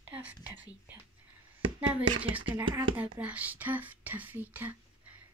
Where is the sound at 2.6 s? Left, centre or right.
Centre.